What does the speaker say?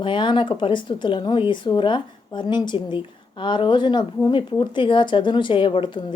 భయానక పరిస్థితులను ఈ సూరా వర్ణించింది. ఆ రోజున భూమి పూర్తిగా చదును చేయబడుతుంది.